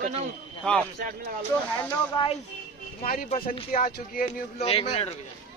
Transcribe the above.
हाँ तो hello guys, हमारी बसंती आ चुकी है न्यू ब्लॉग में।